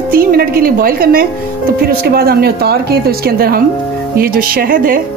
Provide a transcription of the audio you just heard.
3 minute के लिए boil करना है। तो फिर उसके बाद हमने उतार के तो इसके अंदर हम ये जो शहद है।